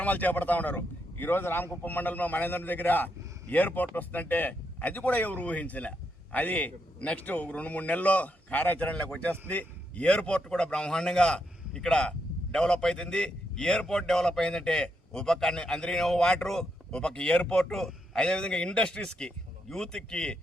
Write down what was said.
కార్యక్రమాలు చేపడతా ఉన్నారు. ఈరోజు రామకుప్పం మండలంలో మహేంద్ర దగ్గర ఎయిర్పోర్ట్ వస్తుందంటే అది కూడా ఎవరు ఊహించలే. అది నెక్స్ట్ 2-3 నెలల్లో కార్యాచరణలోకి వచ్చేస్తుంది. ఎయిర్పోర్ట్ కూడా బ్రహ్మాండంగా ఇక్కడ డెవలప్ అవుతుంది. ఎయిర్పోర్ట్ డెవలప్ అయిందంటే ఒక పక్క అందరినీ వాటరు, ఒక పక్క ఎయిర్పోర్టు, అదేవిధంగా ఇండస్ట్రీస్కి, యూత్కి.